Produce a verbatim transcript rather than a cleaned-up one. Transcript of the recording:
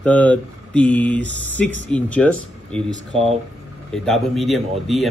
thirty-six inches. It is called a double medium or D M.